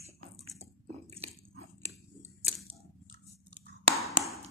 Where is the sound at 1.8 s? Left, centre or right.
Right.